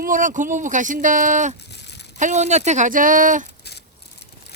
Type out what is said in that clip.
고모랑 고모부 가신다. 할머니한테 가자.